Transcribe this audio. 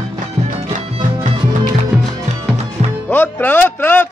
Otra, otra, otra.